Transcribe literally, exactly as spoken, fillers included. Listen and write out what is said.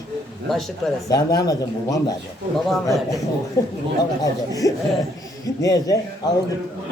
Başlık parası. Ben vermedim, babam verdi. Babam verdi. Babam verdi. Neyse aldık.